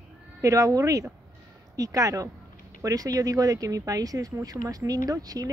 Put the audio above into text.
Pero aburrido y caro. Por eso yo digo de que mi país es mucho más lindo, Chile.